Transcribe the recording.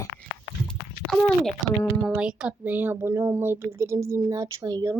Ama önce kanalıma like atmayı, abone olmayı, bildirim zilini açmayı, yorum.